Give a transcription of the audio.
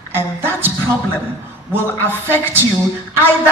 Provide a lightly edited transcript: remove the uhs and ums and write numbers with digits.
And that problem will affect you either.